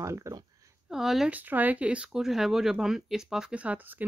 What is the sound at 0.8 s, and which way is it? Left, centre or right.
Speech, centre.